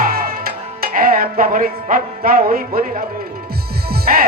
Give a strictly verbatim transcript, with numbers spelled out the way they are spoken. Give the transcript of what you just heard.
এত বড় শ্রদ্ধা ওই পরিণামে।